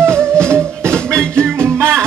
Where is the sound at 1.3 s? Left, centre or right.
Right.